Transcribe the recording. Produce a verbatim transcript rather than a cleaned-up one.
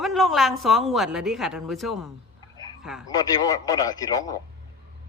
มันลงรางสองงวดแล้วดิค่ะท่านผู้ชม ค่ะ บ่ดีบ่บ่น่าสิลงหรอก